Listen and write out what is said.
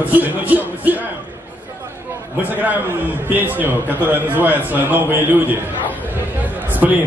Ну что, мы сыграем? Мы сыграем песню, которая называется «Новые люди». Сплин.